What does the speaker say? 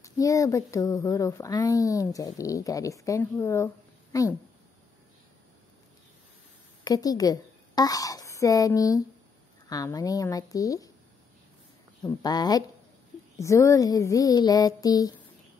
Ya, betul, huruf ain. Jadi, gariskan huruf ain. Ketiga, ahsani. Mana yang mati? Empat, zulzilati.